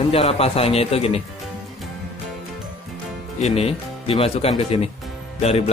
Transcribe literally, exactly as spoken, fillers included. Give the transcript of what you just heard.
Dan cara pasangnya itu gini. Ini dimasukkan ke sini dari belakang.